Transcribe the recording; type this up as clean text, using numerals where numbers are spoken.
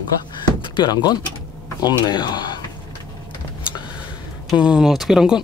뭔가 특별한 건 없네요. 뭐 특별한 건.